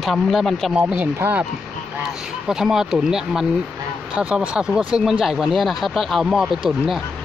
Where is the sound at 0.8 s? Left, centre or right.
Right.